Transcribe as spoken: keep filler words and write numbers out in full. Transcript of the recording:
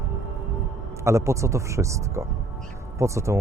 Ale po co to wszystko? Po co tę